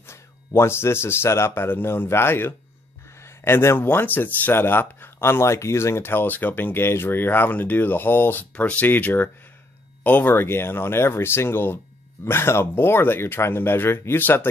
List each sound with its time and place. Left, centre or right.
0.0 s speech: left